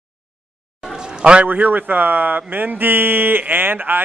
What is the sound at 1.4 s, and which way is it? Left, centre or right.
A man's voice, right.